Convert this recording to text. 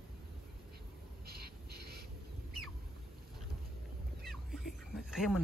Thấy mình.